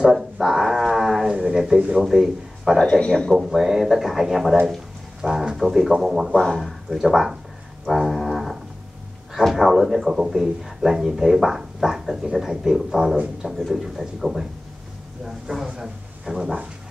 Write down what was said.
Xuân đã gửi niềm tin cho công ty và đã trải nghiệm cùng với tất cả anh em ở đây, và công ty có một món quà gửi cho bạn. Và khát khao lớn nhất của công ty là nhìn thấy bạn đạt được những cái thành tựu to lớn trong cái tự chủ tài chính của mình. Dạ, cảm ơn thầy. Cảm ơn bạn.